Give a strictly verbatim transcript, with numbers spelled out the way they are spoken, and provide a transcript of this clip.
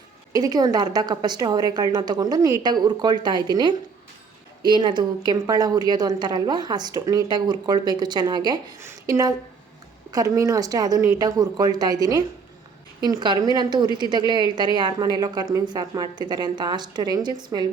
ಇದಕ್ಕೆ ಒಂದು ಅರ್ಧ ಕಪ್ಪಷ್ಟು ಅವರೆಕಾಳನ್ನ ತೊಗೊಂಡು ನೀಟಾಗಿ ಹುರ್ಕೊಳ್ತಾ ಇದ್ದೀನಿ. ಏನದು ಕೆಂಪಾಳ ಹುರಿಯೋದು ಅಂತಾರಲ್ವ, ಅಷ್ಟು ನೀಟಾಗಿ ಹುರ್ಕೊಳ್ಬೇಕು ಚೆನ್ನಾಗೆ. ಇನ್ನು ಕರ್ಮೀನು ಅಷ್ಟೇ, ಅದು ನೀಟಾಗಿ ಹುರ್ಕೊಳ್ತಾ ಇದ್ದೀನಿ. ಇನ್ನು ಕರ್ಮೀನಂತೂ ಹುರಿತಿದ್ದಾಗಲೇ ಹೇಳ್ತಾರೆ ಯಾರ ಮನೆಯಲ್ಲೋ ಕರ್ಮೀನು ಸಾರು ಮಾಡ್ತಿದ್ದಾರೆ ಅಂತ, ಅಷ್ಟು ರೇಂಜಿಗೆ ಸ್ಮೆಲ್.